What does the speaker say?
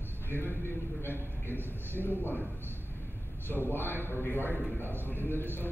You're not going to be able to prevent against a single one of these. So why are we arguing about something that is so